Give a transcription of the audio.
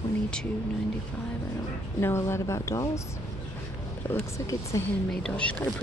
$22.95. I don't know a lot about dolls, but it looks like it's a handmade doll. She's got a pretty